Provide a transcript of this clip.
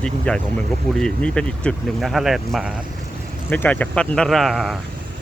ยิ่งใหญ่ของเมืองลพบุรีนี่เป็นอีกจุดหนึ่งนะฮะแลนด์มาร์ค ไม่ไกลจากปั้นนรา